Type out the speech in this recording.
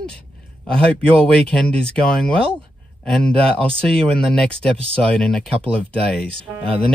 I hope your weekend is going well, and I'll see you in the next episode in a couple of days. The